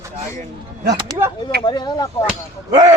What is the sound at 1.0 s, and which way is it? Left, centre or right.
Speech, centre.